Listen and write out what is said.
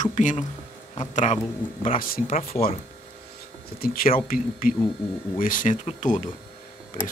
O pino, a trava, o bracinho para fora. Você tem que tirar o excêntrico todo. Para